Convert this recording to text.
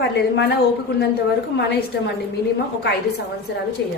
పర్లేదు, మన ఓపిక ఉన్నంత వరకు మన ఇష్టం అండి. మినిమం ఒక 5 సంవత్సరాలు చేయాలి.